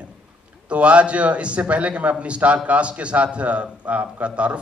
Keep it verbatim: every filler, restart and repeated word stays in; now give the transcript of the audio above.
तो आज इससे पहले कि मैं अपनी स्टार कास्ट के साथ आपका तारुफ।